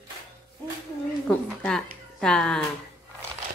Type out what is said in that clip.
Tá.